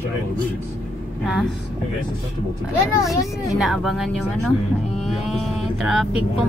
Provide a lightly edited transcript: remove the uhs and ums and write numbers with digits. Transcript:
Ha? Yan o, yan. Inaabangan yung ano. Eh, traffic po.